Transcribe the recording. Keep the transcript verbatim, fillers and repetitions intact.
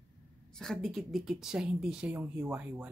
Saka dikit-dikit siya, hindi siya yung hiwa-hiwa.